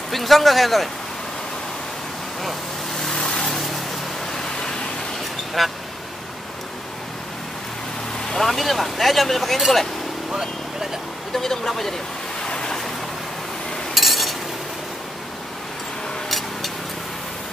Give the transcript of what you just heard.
Pingsan nggak saya ntar? Enak. Orang ambilnya, Pak? Saya aja ambil pakai ini boleh? Boleh, ambil aja. Hitung-hitung berapa jadi?